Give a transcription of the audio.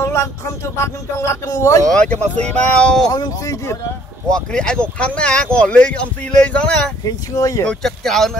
ឡើងខំធ្វើបាបខ្ញុំចង់ឡាប់ចង់រួយ អើចាំមកស៊ីមក ខ្ញុំស៊ីទៀត គាត់គ្នាឯងក៏ខឹងណាក៏លេងអំស៊ីលេងសោះណា ឃើញឈ្ងុយ ចូលចិត្តច្រើន។